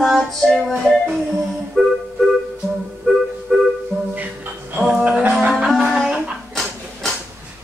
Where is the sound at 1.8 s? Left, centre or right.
Centre.